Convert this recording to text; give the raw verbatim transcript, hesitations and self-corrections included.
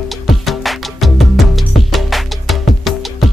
(no speech)